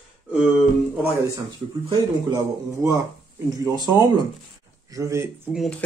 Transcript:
On va regarder ça un petit peu plus près. Donc là, on voit une vue d'ensemble. Je vais vous montrer.